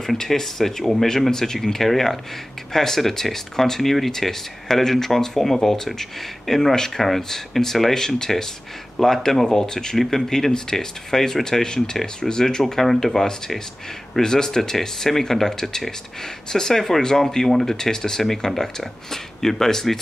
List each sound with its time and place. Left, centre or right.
0.0 s speech: centre
7.0 s speech: centre
8.2 s speech: centre
9.5 s speech: left
9.9 s speech: centre
10.3 s speech: centre
12.8 s speech: centre
18.2 s speech: centre